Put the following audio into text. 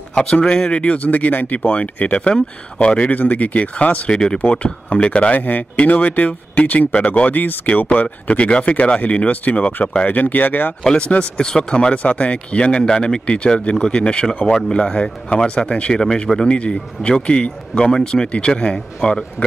आप सुन रहे हैं रेडियो जिंदगी 90.8 FM और रेडियो जिंदगी की एक खास रेडियो रिपोर्ट हम लेकर आए हैं इनोवेटिव टीचिंग पेडागॉजीज के ऊपर, जो कि ग्राफिक एरा हिल यूनिवर्सिटी में वर्कशॉप का आयोजन किया गया। और लिसनर्स, इस वक्त हमारे साथ हैं एक young and dynamic teacher जिनको कि नेशनल अवार्ड मिला है। हमारे साथ हैं श्री रमेश बलूनी जी, जो कि गवर्नमेंट में टीचर हैं और।